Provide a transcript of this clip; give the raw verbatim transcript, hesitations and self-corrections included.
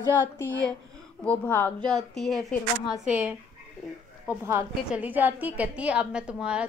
जाती है, वो भाग जाती है फिर वहाँ से, वो भाग के चली जाती है, कहती है अब मैं तुम्हारा।